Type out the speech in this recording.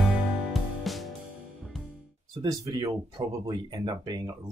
So this video will probably end up being